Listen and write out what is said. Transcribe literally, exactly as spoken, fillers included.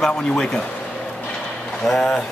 About when you wake up? Uh,